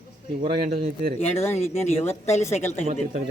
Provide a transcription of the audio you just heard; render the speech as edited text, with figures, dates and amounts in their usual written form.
ಈ ಊರಾಗ 8 ನಿಂತಿದ್ರಿ? 2 ದಿನ ನಿಂತೀನಿ ರೀ. ಇವತ್ತಲ್ಲಿ ಸೈಕಲ್ ತೆಗೆದಿರಿ. ತೆಗ್ದು.